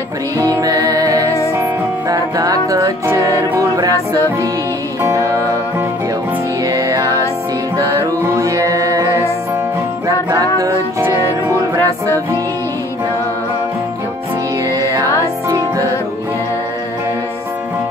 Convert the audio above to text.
Primesc, dar dacă cerbul vrea să vină, eu ție azi ți-l dăruiesc. Dar dacă cerbul vrea să vină, eu ție azi ți-l dăruiesc.